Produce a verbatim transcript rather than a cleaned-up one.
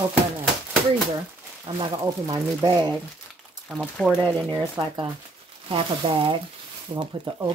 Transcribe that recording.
Okra in the freezer. I'm not gonna open my new bag. I'm gonna pour that in there. It's like a half a bag. We're gonna put the okra.